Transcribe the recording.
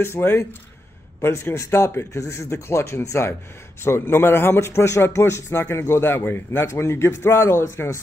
This way, but it's going to stop it because this is the clutch inside. So no matter how much pressure I push, it's not going to go that way. And that's when you give throttle, it's going to